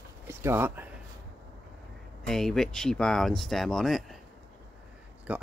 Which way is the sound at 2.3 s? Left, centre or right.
Centre.